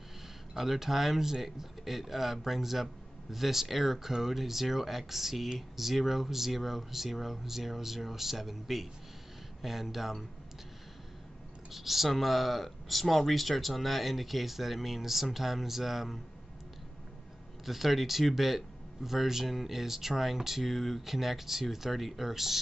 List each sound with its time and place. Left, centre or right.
0.6 s speech: centre
11.7 s speech: centre
17.6 s speech: centre